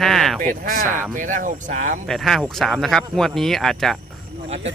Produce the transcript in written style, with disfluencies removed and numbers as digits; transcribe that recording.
563 8563 8563 นะครับ งวดนี้อาจจะ อาจจะ